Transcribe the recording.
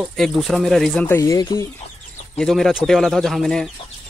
एक दूसरा मेरा रीज़न था ये कि ये जो मेरा छोटे वाला था जहाँ मैंने